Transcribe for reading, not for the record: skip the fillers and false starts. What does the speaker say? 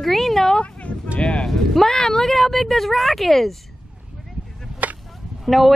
Green though. Yeah. Mom, look at how big this rock is. No,